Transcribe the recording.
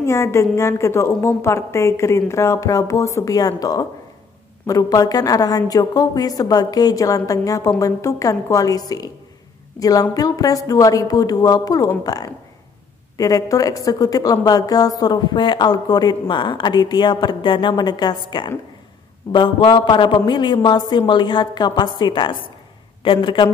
Dengan Ketua Umum Partai Gerindra Prabowo Subianto merupakan arahan Jokowi sebagai jalan tengah pembentukan koalisi jelang Pilpres 2024. Direktur Eksekutif Lembaga Survei Algoritma Aditya Perdana menegaskan bahwa para pemilih masih melihat kapasitas dan rekam